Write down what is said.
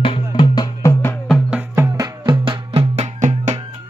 (no speech)